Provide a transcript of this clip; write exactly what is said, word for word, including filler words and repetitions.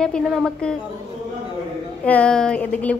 പിന്നെ നമുക്ക് എന്തെങ്കിലും.